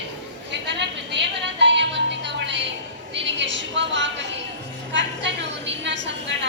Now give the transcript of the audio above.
ದೇವರ ದಯ ಹೊಂದಿದವಳೇ, ನಿನಗೆ ಶುಭವಾಗಲಿ. ಕರ್ತನು ನಿನ್ನ ಸಂಗಡ.